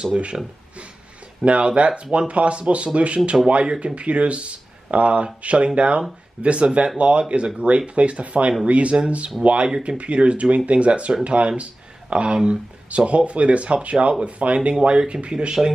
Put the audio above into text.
Solution. Now that's one possible solution to why your computer's shutting down. This event log is a great place to find reasons why your computer is doing things at certain times. So hopefully this helped you out with finding why your computer's shutting